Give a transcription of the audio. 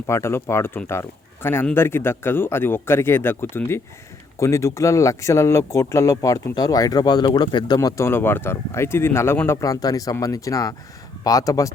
పాటలో పాడుతుంటారు. కానీ అందరికీ దక్కదు, అది ఒక్కరికే దక్కుతుంది. కొన్ని దుక్కులలో లక్షలల్లో కోట్లల్లో పాడుతుంటారు. హైదరాబాద్లో కూడా పెద్ద మొత్తంలో పాడతారు. అయితే ఇది నల్లగొండ ప్రాంతానికి సంబంధించిన పాత బస్.